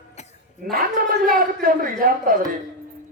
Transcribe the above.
ನನ್ನ ಮದುವೆ ಆಗುತ್ತೆ ಅಂದ್ರೆ ಇದಂತಾದ್ರಿ.